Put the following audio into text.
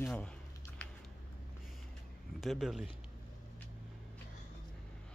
Debeli.